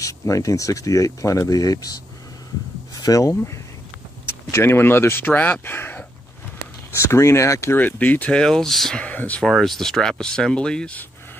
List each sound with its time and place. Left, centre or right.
0.0 s speech: left
4.3 s speech: left
7.8 s speech: left; by 9.0 s centre
9.0 s speech: centre
9.4 s speech: centre